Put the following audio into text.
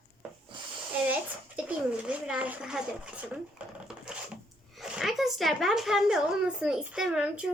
Evet, dediğim gibi biraz daha döktüm. Arkadaşlar, ben pembe olmasını istemiyorum çünkü.